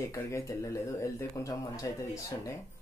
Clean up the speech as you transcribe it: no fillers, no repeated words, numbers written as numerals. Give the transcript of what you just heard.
ఎక్కడికైతే వెళ్ళలేదు, వెళ్తే కొంచెం మంచి అయితే తీస్తుండే.